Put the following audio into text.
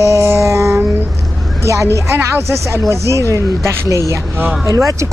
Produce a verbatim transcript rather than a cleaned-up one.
آم، يعني أنا عاوز اسال وزير الداخلية آه. دلوقتي.